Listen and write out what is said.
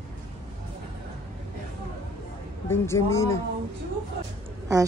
بنجامينة.